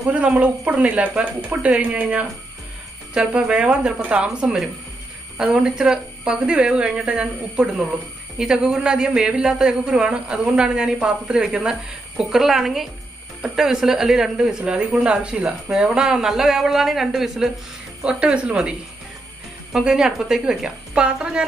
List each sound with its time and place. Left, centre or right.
0.1 s speech: centre